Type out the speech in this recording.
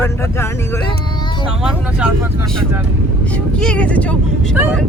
ঘন্টা জার্নি করে সামান্য 4-5 ঘন্টা জার্নি। শুকিয়ে গেছে চোখ মুখ সবার।